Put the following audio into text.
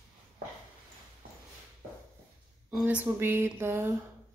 And this will be the